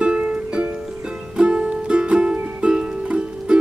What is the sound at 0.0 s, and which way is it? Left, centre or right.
Music, right.